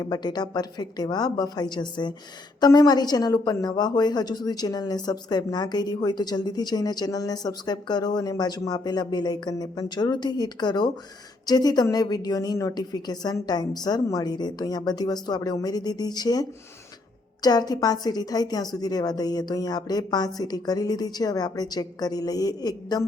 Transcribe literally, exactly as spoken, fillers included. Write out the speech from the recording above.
બટેટા પરફેક્ટ એવા બફાઈ જશે. તમે મારી ચેનલ ઉપર નવા હોય, હજુ સુધી ચેનલને સબસ્ક્રાઈબ ના કરી હોય તો જલ્દીથી જઈને ચેનલને સબસ્ક્રાઈબ કરો અને બાજુમાં આપેલા બેલ આઇકનને પણ જરૂરથી હિટ કરો, જેથી તમને વિડીયોની નોટિફિકેશન ટાઈમસર મળી રહે. તો અહીંયા બધી વસ્તુ આપણે ઉમેરી દીધી છે. ચારથી પાંચ સીટી થાય ત્યાં સુધી રહેવા દઈએ. તો અહીંયા આપણે પાંચ સીટી કરી લીધી છે. હવે આપણે ચેક કરી લઈએ. એકદમ.